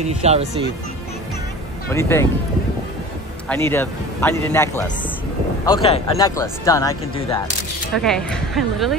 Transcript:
You shall receive. What do you think? I need a necklace. Okay, a necklace. Done. I can do that. Okay, I literally